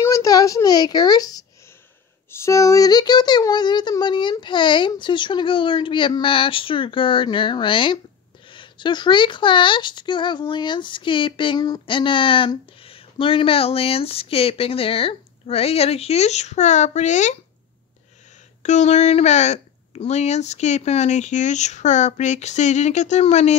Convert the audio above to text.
21,000 acres. So they didn't get what they wanted, they did the money and pay. So he's trying to go learn to be a master gardener, right? So free class to go have landscaping and learn about landscaping there, right? He had a huge property. Go learn about landscaping on a huge property because they didn't get their money.